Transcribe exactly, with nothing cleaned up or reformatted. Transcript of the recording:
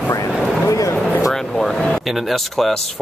Brand. Brand whore. In an S-Class.